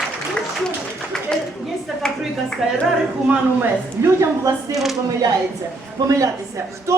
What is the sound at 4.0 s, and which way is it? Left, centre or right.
Speech, right.